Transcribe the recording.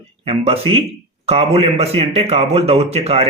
Embassy. Kabul embassy అంటే కాబూల్ దౌత్య.